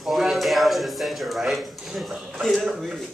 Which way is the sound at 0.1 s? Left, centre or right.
Centre.